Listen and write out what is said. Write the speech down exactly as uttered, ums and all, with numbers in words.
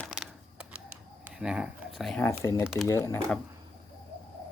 นะฮะใส่ห้าเซนเนี่ยจะเยอะนะครับ